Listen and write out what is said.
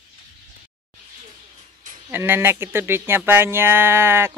Nenek itu duitnya banyak.